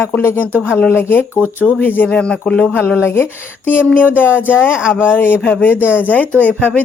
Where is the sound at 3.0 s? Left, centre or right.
Left.